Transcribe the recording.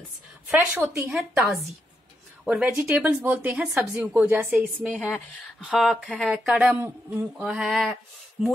Fresh होती हैं ताजी, और वेजिटेबल्स बोलते हैं सब्जियों को, जैसे इसमें है हाक है, कड़म है।